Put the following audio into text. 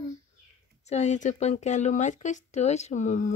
Sorriso panquelo mais gostoso, mamãe.